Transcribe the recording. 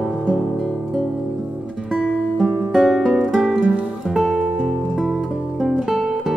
(no speech)